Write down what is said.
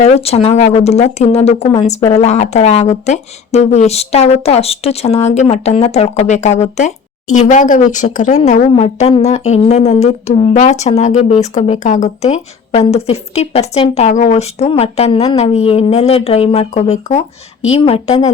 ಚೆನ್ನಾಗಾಗೋದಿಲ್ಲ, ತಿನ್ನೋದಕ್ಕೂ ಮನ್ಸು ಬರಲ್ಲ, ಆ ಥರ ಆಗುತ್ತೆ. ನೀವು ಎಷ್ಟಾಗುತ್ತೋ ಅಷ್ಟು ಚೆನ್ನಾಗಿ ಮಟನ್ನ ತೊಳ್ಕೊಬೇಕಾಗುತ್ತೆ. ಇವಾಗ ವೀಕ್ಷಕರೇ, ನಾವು ಮಟನ್ನ ಎಣ್ಣೆನಲ್ಲಿ ತುಂಬ ಚೆನ್ನಾಗಿ ಬೇಯಿಸ್ಕೋಬೇಕಾಗುತ್ತೆ. ಒಂದು 50% ಆಗುವಷ್ಟು ಮಟನ್ನ ನಾವು ಈ ಎಣ್ಣೆಲ್ಲೇ ಡ್ರೈ ಮಾಡ್ಕೋಬೇಕು. ಈ ಮಟನಲ್ಲಿ.